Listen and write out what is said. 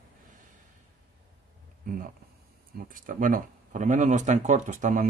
No, está, bueno, por lo menos no está en corto, está más.